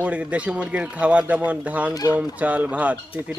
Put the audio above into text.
দেশি মুরগির খাবার যেমন ধান, গম, চাল, ভাত। পৃথিবীর।